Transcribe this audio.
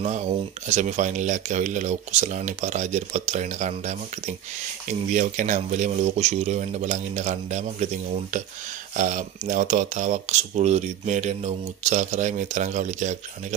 ඔවුන් semi final එකක් ඇවිල්ලා ලෝක කුසලානේ පරාජයට පත් වෙලා ඉන්න කණ්ඩායමක්. ඉතින් ඉන්දියාව කියන්නේ හැම වෙලේම ලෝක ශූරයෝ වෙන්න බලන් ඉන්න කණ්ඩායමක්. ඉතින් ඔවුන්ට නැවත වතාවක් සුපුරුදු රිද්මයට එන්න ඔවුන් උත්සාහ කරයි මේ තරඟාවලිය ජයග්‍රහණය.